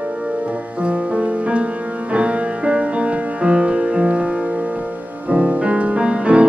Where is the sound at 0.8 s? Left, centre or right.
Right.